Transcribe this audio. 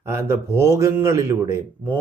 ഭോഗങ്ങളിലൂടെയും.